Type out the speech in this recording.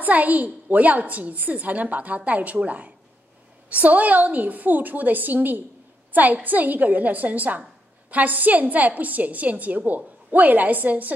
在意我要几次才能把他带出来。所有你付出的心力，在这一个人的身上，他现在不显现结果，未来生。